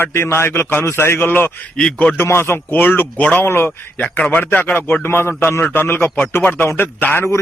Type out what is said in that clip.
Party నాయకుల కను సైగల్లో ఈ గొడ్డు మాంసం కోల్డ్ గొడవలు ఎక్కడ పడితే అక్కడ గొడ్డు మాంసం టన్నులు టన్నులుగా పట్టుబడతా ఉంటే దాని గురించి.